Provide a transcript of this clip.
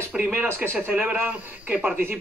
Primeras que se celebran, que participan.